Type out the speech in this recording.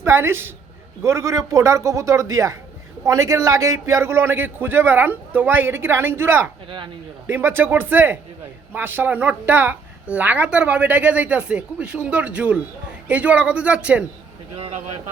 Spanish গরুগুড়ি পোডার কবুতর দিয়া অনেকের লাগে এই পেয়ারগুলো, অনেকে খুঁজে বেড়ান। তো ভাই, এটা কি রানিং জোড়া? এটা রানিং জোড়া। ডিম বাচ্চা করছে? জি ভাই। মার্শাল্লাহ, নটটা লাগাতার ভাবে ডেকে যাইতেছে, খুবই সুন্দর ঝুল। এই জোড়া কত যাচ্ছেন? এই জোড়াটা ভাই।